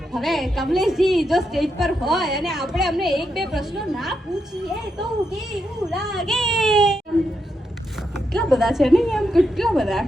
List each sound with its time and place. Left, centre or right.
0.1 s a woman's voice: centre
5.5 s a woman's voice: centre
8.3 s a woman's voice: centre